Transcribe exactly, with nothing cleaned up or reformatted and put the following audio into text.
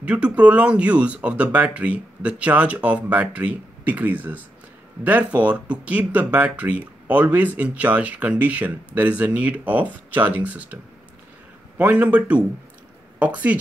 Due to prolonged use of the battery, the charge of battery decreases. Therefore, to keep the battery always in charged condition, there is a need of charging system. Point number two, oxygen.